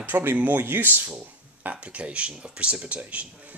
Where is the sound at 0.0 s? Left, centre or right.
Right.